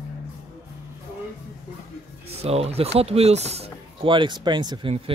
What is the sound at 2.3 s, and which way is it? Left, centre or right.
Speech, right.